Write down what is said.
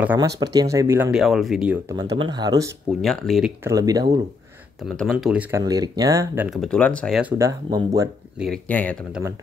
Pertama, seperti yang saya bilang di awal video, teman-teman harus punya lirik terlebih dahulu. Teman-teman tuliskan liriknya, dan kebetulan saya sudah membuat liriknya ya teman-teman.